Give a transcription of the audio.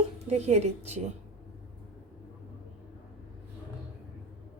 দেখিয়ে দিচ্ছি।